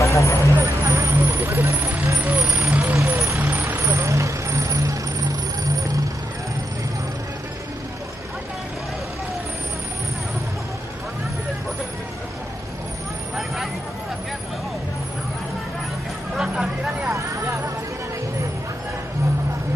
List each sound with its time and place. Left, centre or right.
0.0 s vehicle: left
0.4 s vehicle: right
2.1 s speech: right
2.8 s vehicle: right
3.3 s vehicle: right
16.3 s a sound: centre